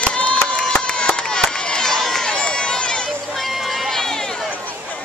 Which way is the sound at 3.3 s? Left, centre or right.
Centre.